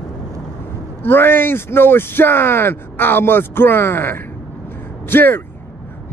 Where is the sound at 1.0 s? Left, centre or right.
Left.